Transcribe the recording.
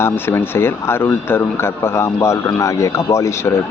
சிவன் செயல். அருள் தரும் கற்பகாம்பாளுடன் ஆகிய கபாலீஸ்வரர்.